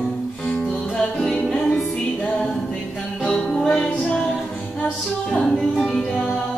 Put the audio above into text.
Toda tu inmensidad dejando huella, ayúdame a mirar.